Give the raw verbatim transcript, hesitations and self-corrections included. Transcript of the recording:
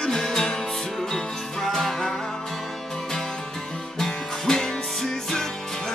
Into ground. The queen sees a.